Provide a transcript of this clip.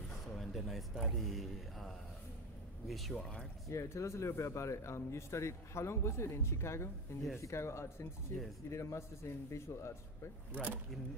So and then I study visual arts. Yeah, tell us a little bit about it. You studied, how long was it in Chicago? In the Chicago Arts Institute? Yes. You did a master's in visual arts, right? Right. In